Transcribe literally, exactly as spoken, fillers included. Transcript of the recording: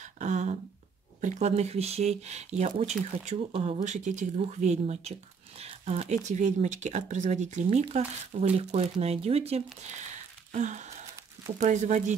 прикладных вещей. Я очень хочу вышить этих двух ведьмочек. Эти ведьмочки от производителя Мика, вы легко их найдете у производителя.